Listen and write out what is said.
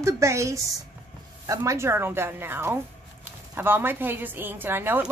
The base of my journal done now. Have all my pages inked, and I know it